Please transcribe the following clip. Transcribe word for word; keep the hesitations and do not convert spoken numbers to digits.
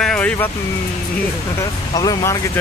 हैं, वही बात आप लोग मान के।